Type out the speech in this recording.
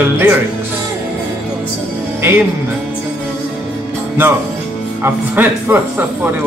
The lyrics in... No, at first I thought it